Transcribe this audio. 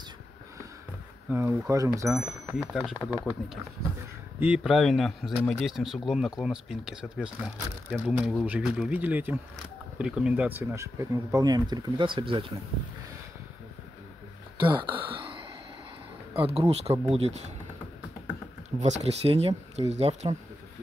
Ухаживаем за и также подлокотники. И правильно взаимодействуем с углом наклона спинки. Соответственно, я думаю, вы уже видео видели эти рекомендации наши, поэтому выполняем эти рекомендации обязательно. Так, отгрузка будет в воскресенье, то есть завтра.